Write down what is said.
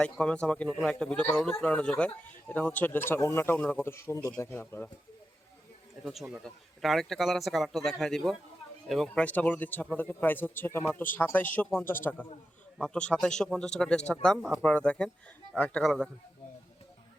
Like comments আমাকে নতুন একটা ভিডিও করার অনুপ্রেরণা যোগায়। এটা হচ্ছে ড্রেসটার ওড়নাটা, ওড়নাটা কত সুন্দর দেখেন আপনারা। এটা হচ্ছে ওড়নাটা। এটা আরেকটা কালার আছে, কালারটা দেখায় দিব এবং প্রাইসটা বলে দিচ্ছি আপনাদেরকে। প্রাইস হচ্ছে এটা মাত্র 2750 টাকা, মাত্র 2750 টাকা ড্রেসটার দাম। আপনারা দেখেন আরেকটা কালার দেখেন।